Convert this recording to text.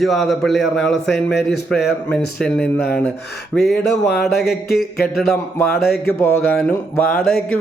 Adappally, Ernakulam saint Mary's prayer മിനിസ്ട്രിയിൽ നിന്നാണ്. വീട് വാടകയ്ക്ക്, കെട്ടിടം വാടകയ്ക്ക് പോകാനും വാടകയ്ക്ക്.